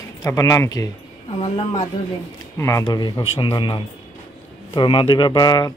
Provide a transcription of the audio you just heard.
আপনার নাম কি? আমার নাম মাধবী। মাধবী, খুব সুন্দর নাম। তো মাধবী বাবা,